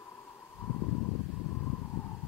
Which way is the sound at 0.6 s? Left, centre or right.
Left.